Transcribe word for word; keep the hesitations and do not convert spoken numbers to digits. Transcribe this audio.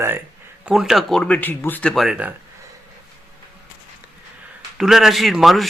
কোনটা করবে ঠিক বুঝতে পারে না। তুলা রাশির মানুষ।